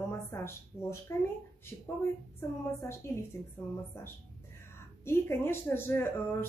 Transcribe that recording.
Массаж ложками, щипковый самомассаж и лифтинг самомассаж. И, конечно же,